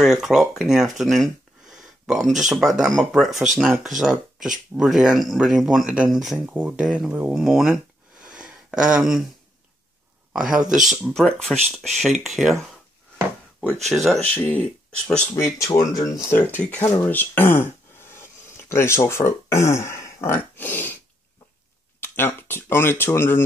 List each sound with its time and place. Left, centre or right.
0.0 s speech: centre
1.7 s a sound: centre
2.3 s speech: centre
7.1 s speech: right
7.3 s speech: centre
8.2 s a sound: centre
10.3 s speech: centre
11.3 s speech: centre
13.8 s speech: centre
14.4 s speech: left
15.3 s speech: left
16.3 s speech: left
20.5 s a sound: left
22.0 s speech: left